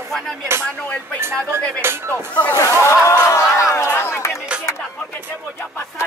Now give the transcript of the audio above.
Juana, mi hermano, el peinado de Benito. Cuidado en que me entiendas, porque te voy a pasar.